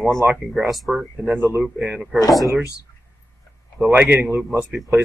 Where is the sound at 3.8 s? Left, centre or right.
Right.